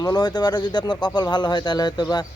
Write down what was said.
মনে হতে পারে যদি আপনার কপাল ভালো হয় তাহলে হয়তো বা।